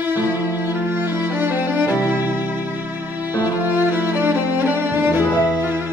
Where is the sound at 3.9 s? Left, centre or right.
Right.